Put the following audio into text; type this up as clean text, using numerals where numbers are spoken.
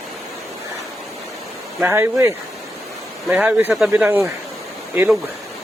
May highway. May highway sa tabi ng ilog.